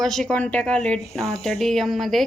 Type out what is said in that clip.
असे कॉन्टॅक्ट आले त्या DMमध्ये.